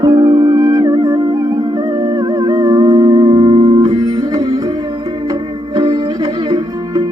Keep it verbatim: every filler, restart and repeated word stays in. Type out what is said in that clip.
(no speech)